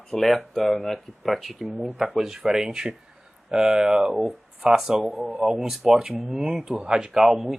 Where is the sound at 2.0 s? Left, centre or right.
Centre.